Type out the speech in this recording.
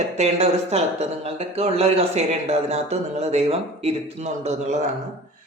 എത്തേണ്ട ഒരു സ്ഥലത്ത് നിങ്ങളുടെയൊക്കെ ഉള്ള ഒരു കസേരയുണ്ട്, അതിനകത്ത് നിങ്ങൾ ദൈവം ഇരുത്തുന്നുണ്ട് എന്നുള്ളതാണ്.